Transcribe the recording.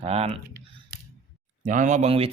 ผ่าน เดี๋ยวเรามาเบิ่งวิ